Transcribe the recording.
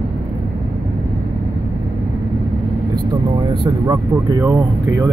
Esto no es el Rockport que yo